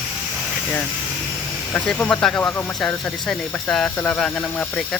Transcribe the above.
Yan. Kasi po matakaw ako masyado sa design eh. Basta sa larangan ng mga precast.